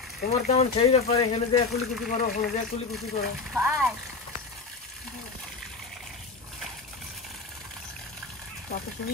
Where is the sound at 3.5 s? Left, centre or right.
Centre.